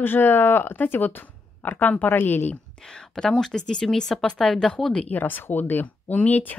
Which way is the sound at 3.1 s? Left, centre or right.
Centre.